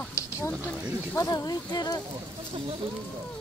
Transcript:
気球が流れる。まだ浮いてる。